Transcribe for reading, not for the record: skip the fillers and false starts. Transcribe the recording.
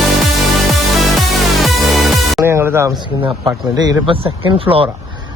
ഞങ്ങൾ താമസിക്കുന്ന അപ്പാർട്ട്മെന്റ്. ഇതിപ്പോ സെക്കൻഡ് ഫ്ലോറാണ്.